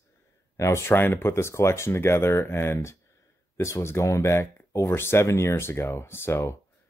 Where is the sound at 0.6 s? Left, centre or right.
Left.